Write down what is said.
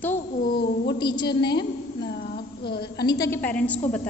तो वो टीचर ने अनीता के पेरेंट्स को बताया।